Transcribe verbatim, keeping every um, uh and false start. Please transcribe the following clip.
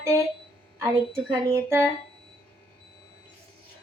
আর একটুখানি এটা।